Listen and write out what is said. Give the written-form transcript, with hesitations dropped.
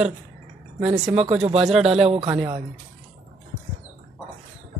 मैंने सिमक को जो बाजरा डाला है वो खाने आ गई।